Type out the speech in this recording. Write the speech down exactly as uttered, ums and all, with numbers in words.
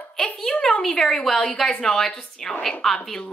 If you know me very well, you guys know I just, you know, I obviously